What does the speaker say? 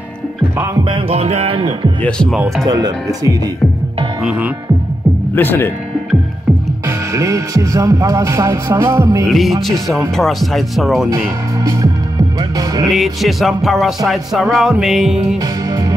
Bang bang on then. Yes, mouth, tell them the CD. Listen it. Leeches and parasites around me. Leeches and parasites around me. Leeches and parasites around me.